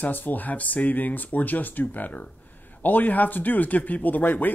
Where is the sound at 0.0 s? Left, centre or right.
Left.